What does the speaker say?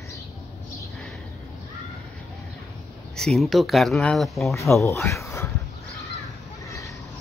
Sin tocar nada, por favor.